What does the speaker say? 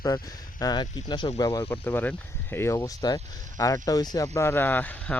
আপনার কীটনাশক ব্যবহার করতে পারেন এই অবস্থায়। আর একটা হচ্ছে আপনার